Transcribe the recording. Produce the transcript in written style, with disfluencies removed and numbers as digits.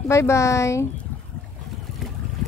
Bye bye.